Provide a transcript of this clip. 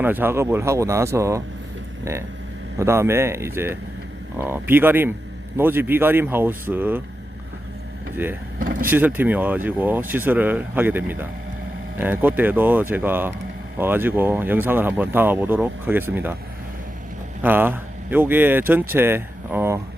작업을 하고 나서, 네, 그 다음에 이제 비가림, 노지 비가림 하우스 이제 시설팀이 와가지고 시설을 하게 됩니다. 예, 그때도 제가 와가지고 영상을 한번 담아 보도록 하겠습니다. 자, 요게 전체.